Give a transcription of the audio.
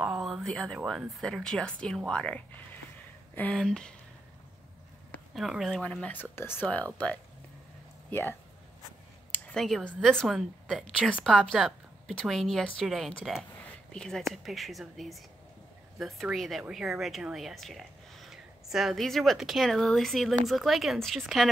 All of the other ones that are just in water. And I don't really want to mess with the soil, but yeah. I think it was this one that just popped up between yesterday and today, because I took pictures of these, the three that were here originally yesterday. So these are what the Cannalily seedlings look like, and it's just kind